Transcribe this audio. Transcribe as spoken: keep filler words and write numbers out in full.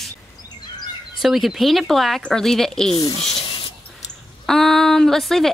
So we could paint it black or leave it aged. Um, let's leave it